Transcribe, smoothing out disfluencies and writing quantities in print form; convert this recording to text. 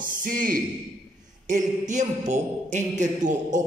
Sí, el tiempo en que tu